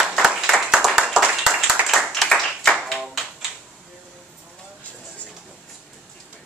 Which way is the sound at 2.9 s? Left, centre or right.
Centre.